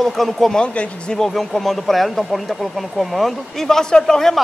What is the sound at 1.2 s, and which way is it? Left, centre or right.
Speech, centre.